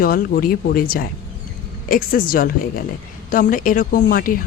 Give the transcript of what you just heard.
জল গড়িয়ে পড়ে যায় এক্সেস জল হয়ে গেলে। তো আমরা এরকম মাটির।